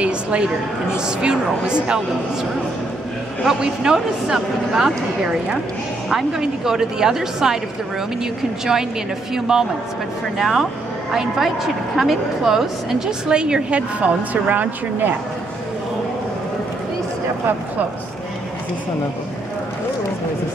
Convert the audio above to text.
Days later, and his funeral was held in this room. But we've noticed something about the area. I'm going to go to the other side of the room, and you can join me in a few moments. But for now, I invite you to come in close and just lay your headphones around your neck. Please step up close. Is this another?